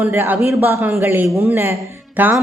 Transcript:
போன்ற அவிர்பாகங்களை உண்ண தாம்.